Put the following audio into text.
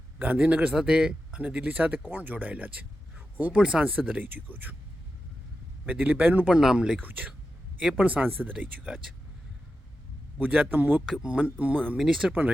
ગાંધીનગર સાથે અને દિલ્હી સાથે કોણ જોડાયેલા છે? હું પણ સાંસદ રહી ચૂક્યો છું. મેં દિલીપભાઈનું પણ નામ લખ્યું છે, એ પણ સાંસદ રહી ચૂક્યા છે, ગુજરાતના મુખ્ય મિનિસ્ટર પણ.